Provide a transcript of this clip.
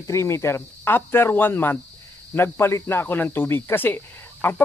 3 meter. After 1 month, nagpalit na ako ng tubig. Kasi ang